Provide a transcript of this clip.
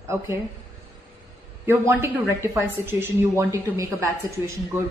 Okay. You're wanting to rectify a situation. You're wanting to make a bad situation good.